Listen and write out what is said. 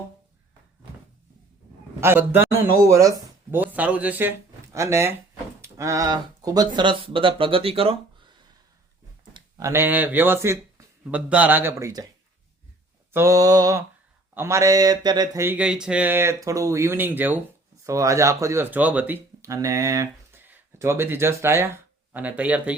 આ બધાનું નવું વર્ષ બહુ સારું જશે અને ખૂબ જ સરસ બધા પ્રગતિ કરો અને વ્યવસ્થિત બધા રાગે પડી જાય. તો અમારે અત્યારે થઈ ગઈ છે થોડું ઇવનિંગ જેવું. તો આજે આખો દિવસ જોબ હતી અને જોબેથી જસ્ટ આવ્યા અને તૈયાર થઈ.